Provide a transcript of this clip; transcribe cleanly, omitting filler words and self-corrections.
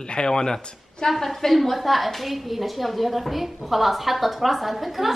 الحيوانات. شافت فيلم وثائقي في ناشيونال جيوغرافي وخلاص حطت في راسها الفكرة.